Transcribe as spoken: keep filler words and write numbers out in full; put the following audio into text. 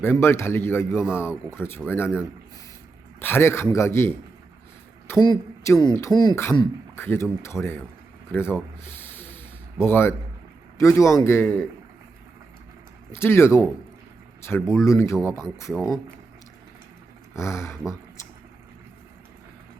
맨발 달리기가 위험하고 그렇죠. 왜냐하면 발의 감각이 통증, 통감 그게 좀 덜해요. 그래서 뭐가 뾰족한 게 찔려도 잘 모르는 경우가 많고요. 아, 막.